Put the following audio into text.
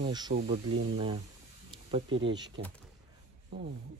Шуба длинная, поперечки. Ну,